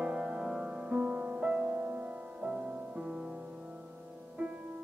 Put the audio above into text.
(no speech)